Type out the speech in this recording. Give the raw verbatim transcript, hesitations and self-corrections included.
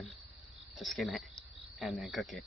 To skin it and then cook it.